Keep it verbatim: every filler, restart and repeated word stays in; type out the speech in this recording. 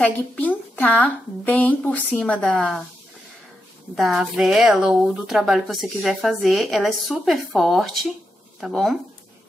Consegue pintar bem por cima da, da vela ou do trabalho que você quiser fazer. Ela é super forte, tá bom?